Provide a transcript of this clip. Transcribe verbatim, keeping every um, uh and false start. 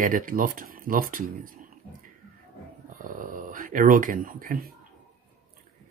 Added loft, loftily means uh, arrogant, okay.